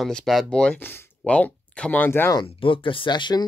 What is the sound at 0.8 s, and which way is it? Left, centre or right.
Speech, left.